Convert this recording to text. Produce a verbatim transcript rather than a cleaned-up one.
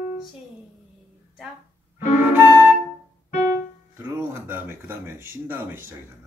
시작. 드르렁 한 다음에 그 다음에 쉰 다음에 시작이잖아.